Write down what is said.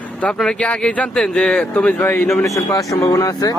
তো আপনারা কি আগেই জানতেন যে তমিজ ভাই নমিনেশন পাওয়ার সম্ভাবনা আছে?